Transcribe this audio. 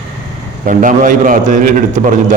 രണ്ടാമതായി പ്രാർത്ഥനയിൽ എടുത്തു പറഞ്ഞു.